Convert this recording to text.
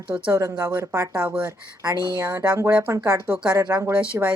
तो चौरंगावर, पाटावर आणि रांगोळ्या पण काढतो, कारण रांगोळ्याशिवाय.